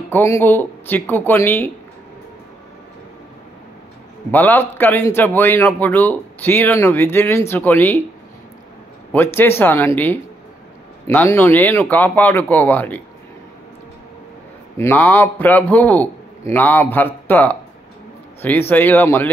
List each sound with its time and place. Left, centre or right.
0.1 s a man's voice: centre
4.3 s a man's voice: centre
9.1 s a man's voice: centre
14.8 s a man's voice: centre